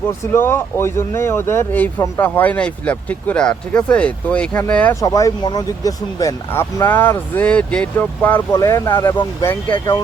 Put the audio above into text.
করছিল, ওই জন্যই ওদের এই ফর্মটা হয় নাই ফিল আপ ঠিক করে, ঠিক আছে? তো এখানে সবাই মনোযোগ দিয়ে শুনবেন। আপনার যে date of birth বলেন আর এবং ব্যাংক অ্যাকাউন্ট।